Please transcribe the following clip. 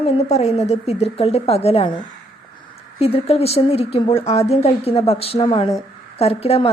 എന്ന് പറയുന്നത് പിതൃക്കളുടെ പകലാണ്. പിതൃക്കൾ വിശന്നിരിക്കുമ്പോൾ ആദ്യം കഴിക്കുന്ന ഭക്ഷണമാണ് കർക്കിടക.